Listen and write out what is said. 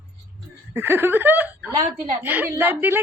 लाव तिला, नंदीला लाव. नंदीला.